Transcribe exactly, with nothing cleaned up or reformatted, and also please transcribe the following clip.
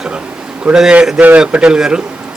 కొండదే దేవయ్య పటేల్ గారు.